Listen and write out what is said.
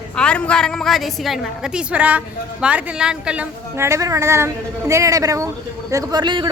ஆறுமுக அரங்கமகா தேசிகாய நம. அகத்தீஸ்வரா, வாரத்தில் எல்லா நாட்களும் நடைபெறும் அன்னதானம் இதே நடைபெறவும் இதற்கு பொருள்.